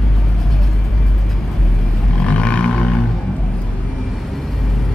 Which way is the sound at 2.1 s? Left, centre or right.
Left.